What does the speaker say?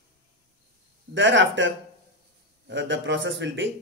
Thereafter, the process will be